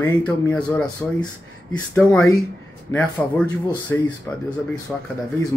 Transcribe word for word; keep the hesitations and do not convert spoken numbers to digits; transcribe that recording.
Minhas orações estão aí, né, a favor de vocês, para Deus abençoar cada vez mais.